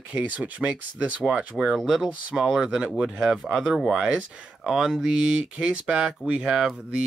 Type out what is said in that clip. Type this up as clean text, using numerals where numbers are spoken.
Case, which makes this watch wear a little smaller than it would have otherwise. On the case back, we have the